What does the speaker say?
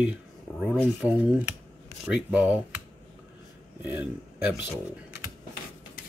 Rotom Phone, Great Ball, and Absol.